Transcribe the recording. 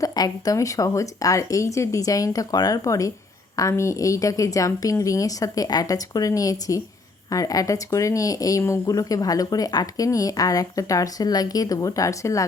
তো একদমই সহজ। আর এই যে ডিজাইনটা করার পরে আমি এইটাকে জাম্পিং রিংয়ের সাথে অ্যাটাচ করে নিয়েছি। আর অ্যাটাচ করে নিয়ে এই মুখগুলোকে ভালো করে আটকে নিয়ে আর একটা টার্সেল লাগিয়ে দেবো। টার্সেল।